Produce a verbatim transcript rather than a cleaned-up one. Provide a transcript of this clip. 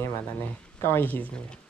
まだね。かわいいひづめ。